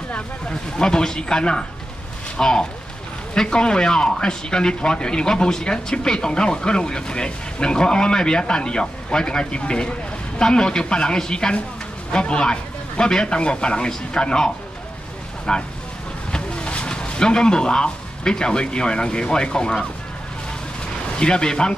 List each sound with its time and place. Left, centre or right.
0.5 s speech: centre
21.2 s speech: centre